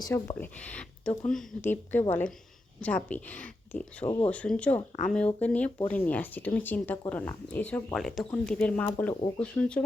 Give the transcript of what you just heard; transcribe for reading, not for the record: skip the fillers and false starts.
এসব বলে। তখন দীপকে বলে ঝাঁপি, ওগো শুনছো, আমি ওকে নিয়ে পড়ে নিয়ে আসছি, তুমি চিন্তা করো না, এসব বলে। তখন দীপের মা বলে, ওগো শুনছো?